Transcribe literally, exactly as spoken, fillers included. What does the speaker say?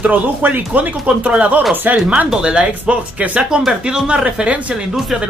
Introdujo el icónico controlador, o sea, el mando de la Xbox, que se ha convertido en una referencia en la industria de